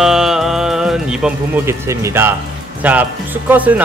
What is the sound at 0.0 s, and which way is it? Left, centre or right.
Speech, centre.